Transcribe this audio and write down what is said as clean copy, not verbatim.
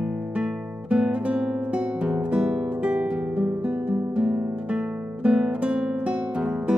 (no speech)